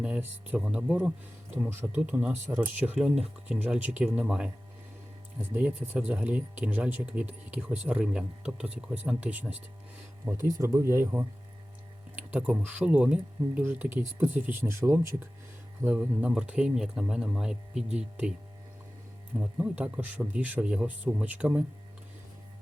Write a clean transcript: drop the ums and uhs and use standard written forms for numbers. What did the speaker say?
Не з цього набору, тому що тут у нас розчехльонних кінжальчиків немає. Здається, це взагалі кінжальчик від якихось римлян, тобто з якоїсь античності. От, і зробив я його в такому шоломі, дуже такий специфічний шоломчик, але на Мордхейм, як на мене, має підійти. От, ну і також обвішав його сумочками.